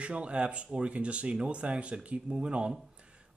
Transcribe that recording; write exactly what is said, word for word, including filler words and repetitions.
Apps, or you can just say no thanks and keep moving on.